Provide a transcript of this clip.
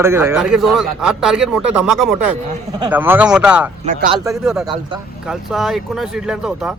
Target जोरात, आज target मोठा आहे, धमाका मोठा आहे. धमाका मोठा ना. कालचा किती होता कालचा? कालचा 19 इडल्यांचा होता.